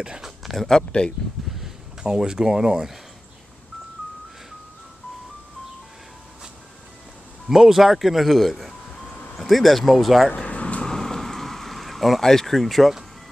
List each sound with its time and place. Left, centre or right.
0.0 s speech: centre
0.4 s a sound: centre
0.7 s speech: centre
2.0 s speech: centre
7.4 s speech: centre
10.3 s air conditioning: left
10.9 s a sound: centre